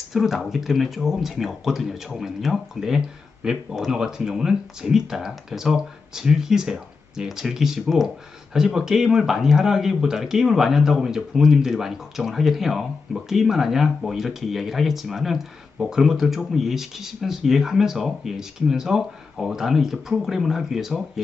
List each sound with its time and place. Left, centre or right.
0.1 s speech: centre